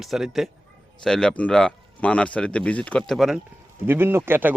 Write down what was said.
নার্সারিতে চাইলে আপনারা মা নার্সারিতে ভিজিট করতে পারেন। বিভিন্ন ক্যাটাগরি।